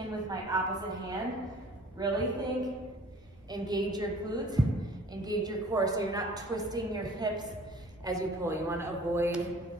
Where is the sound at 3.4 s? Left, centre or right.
Centre.